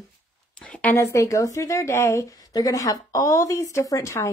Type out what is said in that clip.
And as they go through their day, they're going to have all these different times.